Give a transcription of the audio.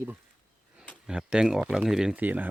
นะครับ แต่งออกแล้วก็จะเป็นจั่งซี้นะครับ